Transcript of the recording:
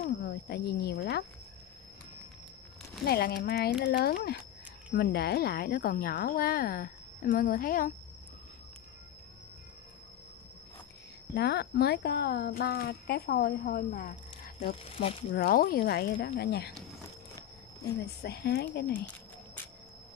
Mọi người, tại vì nhiều lắm. Cái này là ngày mai nó lớn nè, mình để lại nó còn nhỏ quá à. Mọi người thấy không? Đó, mới có 3 cái phôi thôi mà được một rổ như vậy rồi đó cả nhà. Đây mình sẽ hái cái này.